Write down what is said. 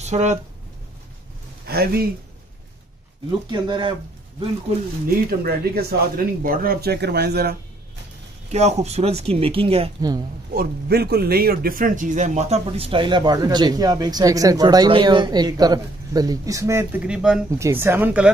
खूबसूरत heavy look के अंदर है, बिल्कुल नीट एम्ब्रॉयडरी के साथ। रनिंग बॉर्डर आप चेक करवाएं जरा, क्या खूबसूरत इसकी मेकिंग है और बिल्कुल नई और डिफरेंट चीज है। माथा पट्टी स्टाइल है बॉर्डर का। देखिए आप, एक साइड चौड़ाई में और एक तरफ बली। इसमें तकरीबन 7 कलर।